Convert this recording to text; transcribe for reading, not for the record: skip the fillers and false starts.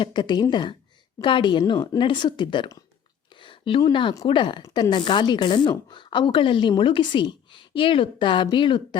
ಚಕ್ಕತೆಯಿಂದ ಗಾಡಿಯನ್ನು ನಡೆಸುತ್ತಿದ್ದರು. ಲೂನಾ ಕೂಡ ತನ್ನ ಗಾಲಿಗಳನ್ನು ಅವುಗಳಲ್ಲಿ ಮುಳುಗಿಸಿ ಏಳುತ್ತಾ ಬೀಳುತ್ತಾ.